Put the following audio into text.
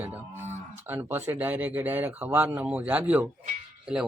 અને પછી direct direct સવારના હું જાગ્યો એટલે.